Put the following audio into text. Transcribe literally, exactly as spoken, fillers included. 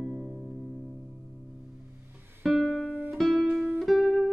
(no speech)